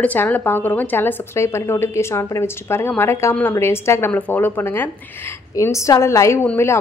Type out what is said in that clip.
சேனலை பார்க்குறவங்க சேனலை சப்ஸ்கிரைப் பண்ணி நோட்டிஃபிகேஷன் ஆன் பண்ணி வச்சுட்டு பாருங்கள். மறக்காமல் நம்மளோட இன்ஸ்டாகிராமில் ஃபாலோ பண்ணுங்கள். இன்ஸ்டாவில் லைவ் உண்மையிலே.